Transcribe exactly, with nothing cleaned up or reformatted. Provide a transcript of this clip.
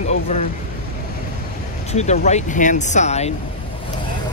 Over to the right hand side.